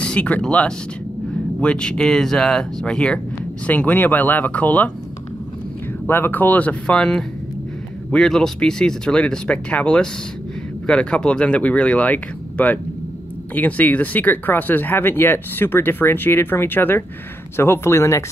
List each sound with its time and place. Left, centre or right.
0.0 s speech: centre
3.6 s speech: left
6.0 s speech: left